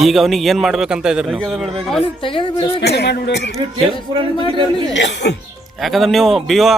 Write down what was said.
ಈಗ ಅವನಿಗೆ ಏನ್ ಮಾಡ್ಬೇಕಂತ ಇದ್ರಿ ನೀವು? ಅವನಿಗೆ ತೆಗೆದು ಬಿಡ್ಬೇಕು. ಯಾಕಂದ್ರೆ ನೀವು BO.